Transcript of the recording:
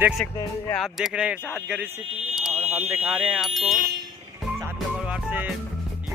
देख सकते हैं, आप देख रहे हैं इरशाद गरीब सिटी और हम दिखा रहे हैं आपको 7 नंबर वार्ड से।